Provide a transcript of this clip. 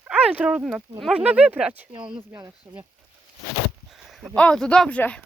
Ale trudno, można wyprać. Ja mam na zmianę w sumie. O, to dobrze.